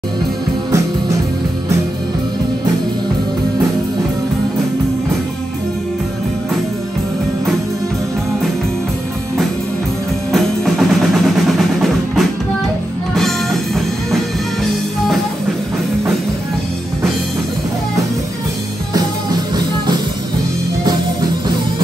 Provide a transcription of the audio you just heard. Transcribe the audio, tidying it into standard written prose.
(no speech)